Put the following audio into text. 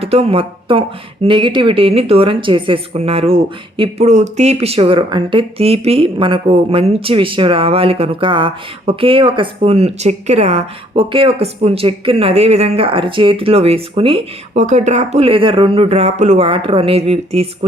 తో మొత్తం నెగిటివిటీని దూరం చేసేసుకున్నారు. ఇప్పుడు తీపి షుగర్ అంటే తీపి మనకు మంచి విషయం రావాలి కనుక ఒకే ఒక స్పూన్ చక్కెర, ఒకే ఒక స్పూన్ చక్కెరను అదేవిధంగా అరచేతిలో వేసుకుని ఒక డ్రాపు లేదా 2 డ్రాపులు వాటర్ అనేవి తీసుకుని.